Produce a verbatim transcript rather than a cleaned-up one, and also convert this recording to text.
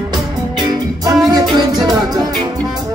And me get twenty daughter.